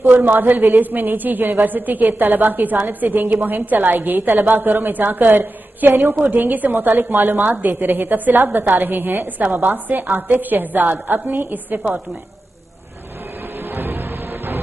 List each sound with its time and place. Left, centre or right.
0.0 s a woman's voice: right
13.6 s music: right